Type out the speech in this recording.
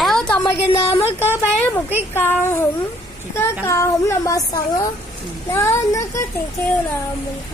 Ở trong Magina mới có bán một cái con hủng, cái con hủng nằm ba sần á, nó có tiền kêu là mình.